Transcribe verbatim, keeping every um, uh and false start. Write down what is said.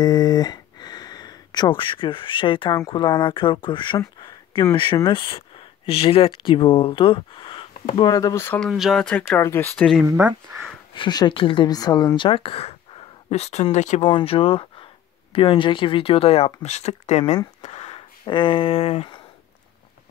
Çok şükür şeytan kulağına kör kurşun, gümüşümüz jilet gibi oldu. Bu arada bu salıncağı tekrar göstereyim ben. Şu şekilde bir salıncak. Üstündeki boncuğu bir önceki videoda yapmıştık demin. Ee,